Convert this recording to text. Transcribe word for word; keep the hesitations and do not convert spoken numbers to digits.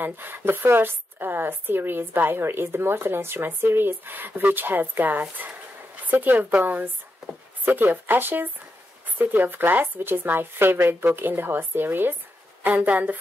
And the first uh, series by her is the Mortal Instruments series, which has got City of Bones, City of Ashes, City of Glass, which is my favorite book in the whole series, and then the